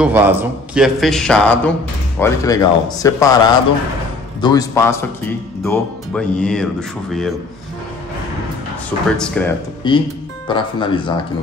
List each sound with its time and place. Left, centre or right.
0.0 s speech: centre
9.1 s speech: centre
9.8 s speech: centre